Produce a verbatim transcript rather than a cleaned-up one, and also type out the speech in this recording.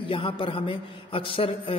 यहाँ पर हमें अक्सर।